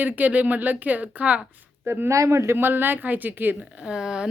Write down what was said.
केले म्हटलं खा, तर नाही म्हटले मला नाही खायची खीर.